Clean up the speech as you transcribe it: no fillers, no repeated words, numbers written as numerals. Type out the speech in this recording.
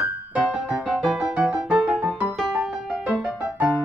(no speech)